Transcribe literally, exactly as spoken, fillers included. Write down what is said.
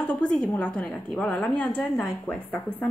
Lato positivo, un lato negativo. Allora, la mia agenda è questa, questa.